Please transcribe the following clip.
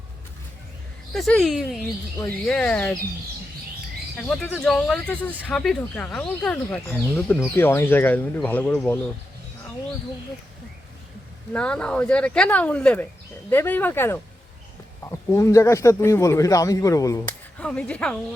তো সেই ওই ইয়ে, একমাত্র তো জঙ্গলে তো শুধু সাপই ঢোকে, আঙুল কেন ঢোকাতে? আঙুল তো ঢুকে অনেক জায়গায়, তুমি একটু ভালো করে বলো। আঙুল ঢুকবে না, না ওই জায়গাটা কেন আঙুল দেবে? দেবেই বা কেন? কোন জায়গাটা তুমি বলবো, সেটা আমি কি করে বলবো? আমি যে আঙুল।